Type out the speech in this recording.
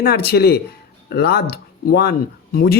ছেলে রাদওয়ান।